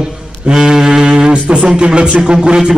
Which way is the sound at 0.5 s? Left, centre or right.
Centre.